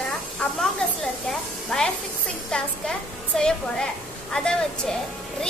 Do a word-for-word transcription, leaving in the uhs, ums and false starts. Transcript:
அமாங்கஸ்ல இருக்க wire fixing டாஸ்க்கை செய்ய போகிறேன். அதை வச்சு.